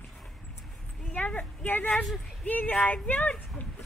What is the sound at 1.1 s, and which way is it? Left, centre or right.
Speech, centre.